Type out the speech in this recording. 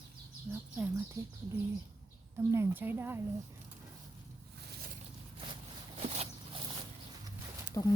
รับแสงอาทิตย์พอดี ตำแหน่งใช้ได้เลย ตรง